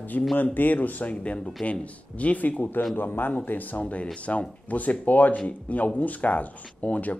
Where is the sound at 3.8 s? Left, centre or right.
Left.